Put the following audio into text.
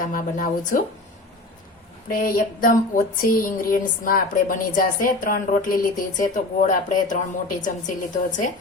બનાવું છું. આપણે એકદમ ઓછી ઇન્ગ્રીડિયન્ટ્સમાં આપણે બની જશે. 3 રોટલી લીધી છે તો ગોળ આપણે 3 મોટી ચમચી લીધો છે.